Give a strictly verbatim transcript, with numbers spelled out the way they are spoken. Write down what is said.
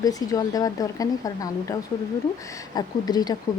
বেশি জল দেওয়ার দরকার নেই, কারণ আলুটাও সরু সরু আর কুদরিটা খুব।